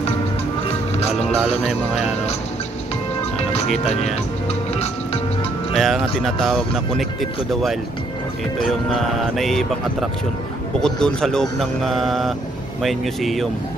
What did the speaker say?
Lalong-lalo na yung mga yan, no? Nakikita niyo yan. Kaya nga tinatawag na connected to the wild. Ito yung naiibang attraction bukod doon sa loob ng main museum.